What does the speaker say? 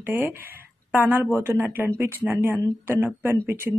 ప్రాణాలు పోతున్నట్లు అనిపించిందండి, అంత నొప్పి అనిపించింది.